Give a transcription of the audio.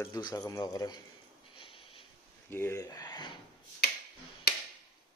दूसरा कमरा और ये।